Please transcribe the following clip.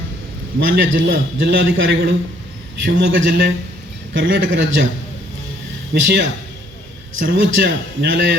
ಮಾನ್ಯ ಜಿಲ್ಲಾಧಿಕಾರಿಗಳು, ಶಿವಮೊಗ್ಗ ಜಿಲ್ಲೆ, ಕರ್ನಾಟಕ ರಾಜ್ಯ. ವಿಷಯ: ಸರ್ವೋಚ್ಚ ನ್ಯಾಯಾಲಯ.